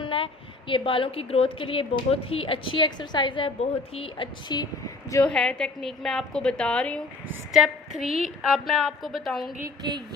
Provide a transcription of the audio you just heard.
है। ये बालों की ग्रोथ के लिए बहुत ही अच्छी एक्सरसाइज है, बहुत ही अच्छी जो है टेक्निक मैं आपको बता रही हूँ। स्टेप 3 अब मैं आपको बताऊंगी कि।